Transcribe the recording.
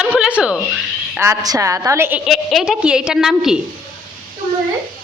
খুলেছো? আচ্ছা, তাহলে এইটা কি? এইটার নাম কি?